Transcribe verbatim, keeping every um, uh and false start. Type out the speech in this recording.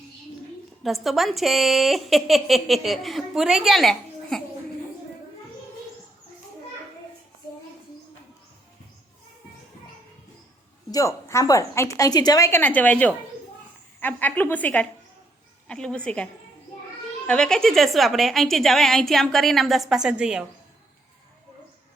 રસ્તો બંધ છે. પૂરાઈ ગયા ને? જો સાંભળ, અહીં અહીંથી જવાય કે ના જવાય? જો, આ આટલું ભૂસી કાઢ, આટલું ભૂસી કાઢ. હવે કઈથી જશું આપણે? અહીંથી જવાય? અહીંથી આમ કરીને આમ દસ પાછળ જઈ આવો.